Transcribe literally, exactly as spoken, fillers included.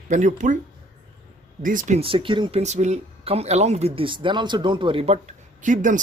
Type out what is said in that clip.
When you pull, these pins, securing pins will come along with this. Then also don't worry, but keep them.